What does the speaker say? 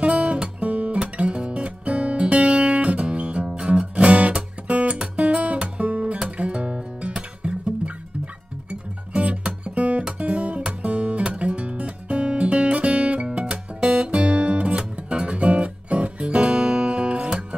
(no speech)